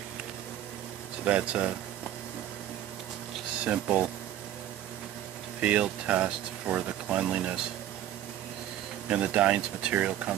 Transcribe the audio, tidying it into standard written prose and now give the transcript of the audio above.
So that's a simple field test for the cleanliness. And the Deinz material comes